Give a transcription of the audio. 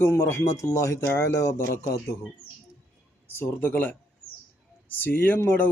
വറഹ്മത്തുള്ളാഹി തആല വബറകാതുഹു. സുഹൃത്തുക്കളെ, CM.